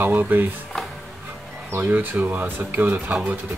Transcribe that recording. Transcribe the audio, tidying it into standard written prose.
Tower base for you to secure the tower to the